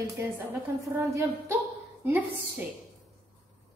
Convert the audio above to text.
الغاز اولا كان فران ديال الضو نفس الشيء.